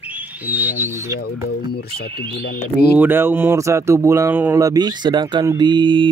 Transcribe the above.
Ini yang dia udah umur 1 bulan lebih. Udah umur 1 bulan lebih, sedangkan di